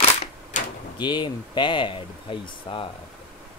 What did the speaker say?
Game pad भाई साहब।